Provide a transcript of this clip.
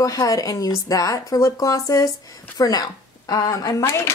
Go ahead and use that for lip glosses for now. I might